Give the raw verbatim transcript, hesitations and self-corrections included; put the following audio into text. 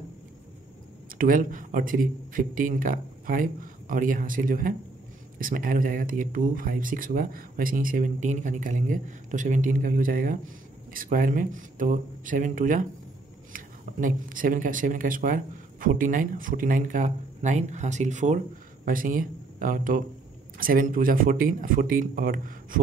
Twelve और three fifteen का five और ये हासिल जो है इसमें ऐड हो जाएगा तो ये to five six होगा। वैसे ही सेवनटीन का निकालेंगे तो सेवनटीन का भी हो जाएगा स्क्वायर में, तो सेवन टू जा नहीं सेवन का सेवन का square forty nine, forty nine का नाइन हासिल फोर, वैसे ही तो सेवन टू जा फोर्टीन, फोर्टीन और फोर।